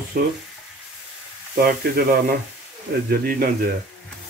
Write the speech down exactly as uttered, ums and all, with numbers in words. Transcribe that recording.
ताकि जरा ना जली ना जाए।